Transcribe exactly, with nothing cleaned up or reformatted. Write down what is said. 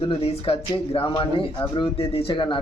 నిధులు తీసుకొచ్చి గ్రామాన్ని అభివృద్ధి దిశగా.